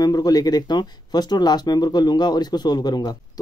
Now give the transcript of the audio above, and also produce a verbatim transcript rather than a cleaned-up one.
Member को लेके देखता हूँ, फर्स्ट और लास्ट मेंबर को लूंगा और इसको सोल्व करूंगा। तो।